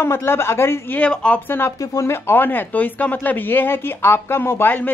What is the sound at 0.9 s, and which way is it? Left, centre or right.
Speech, centre.